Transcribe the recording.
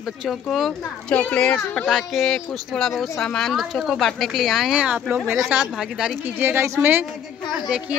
बच्चों को चॉकलेट, पटाखे, कुछ थोड़ा बहुत सामान बच्चों को बांटने के लिए आए हैं। आप लोग मेरे साथ भागीदारी कीजिएगा इसमें। देखिए।